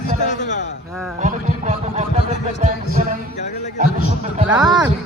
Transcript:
হ্যাঁ। কমিটির কর্মকর্তাদেরকে thanks জানাই। এত সুন্দর খেলা না। হয়েছে।